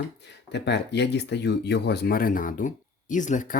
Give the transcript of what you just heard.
Тепер я дістаю його з маринаду і злегка